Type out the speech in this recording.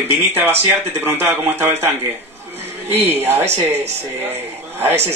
Viniste a vaciarte, te preguntaba cómo estaba el tanque. Y a veces.